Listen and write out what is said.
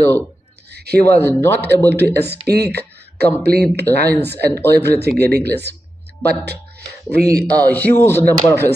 Though he was not able to speak complete lines and everything in English, but we a huge number of